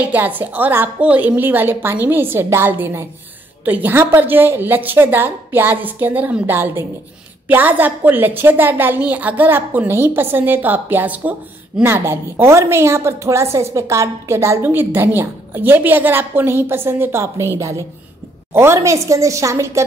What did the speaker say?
क्या से, और आपको इमली वाले पानी में इसे डाल देना है। तो यहाँ पर जो है लच्छेदार प्याज इसके अंदर हम डाल देंगे। प्याज आपको लच्छेदार डालनी है, अगर आपको नहीं पसंद है तो आप प्याज को ना डालिए। और मैं यहाँ पर थोड़ा सा इस पर काट के डाल दूंगी धनिया, ये भी अगर आपको नहीं पसंद है तो आप नहीं डालें। और मैं इसके अंदर शामिल कर